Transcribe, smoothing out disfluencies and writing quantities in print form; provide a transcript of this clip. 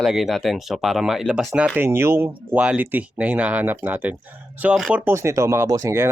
Lagay natin. So para mailabas natin yung quality na hinahanap natin. So ang purpose nito, mga bossing, kaya